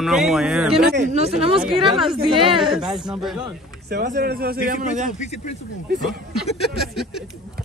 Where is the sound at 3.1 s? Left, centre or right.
Centre.